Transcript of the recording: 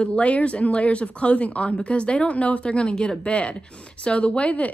With layers and layers of clothing on because they don't know if they're going to get a bed. So the way that